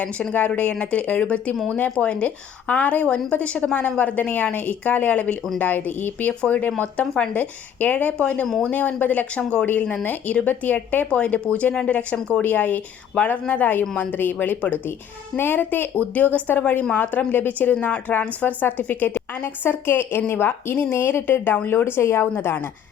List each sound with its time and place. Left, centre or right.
0.0 s a woman's voice: left